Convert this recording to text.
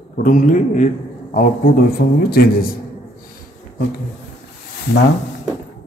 Automatically it output waveform will changes. Okay, now.